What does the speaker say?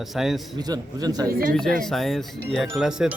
Science vision science. Vision science या classes.